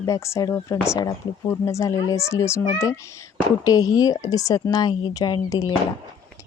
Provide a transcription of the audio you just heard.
Back side व front side आपली पूर्ण झालेली आहे. स्लीव्जमध्ये कुठेही दिसत नाही जॉईंट दिलेला.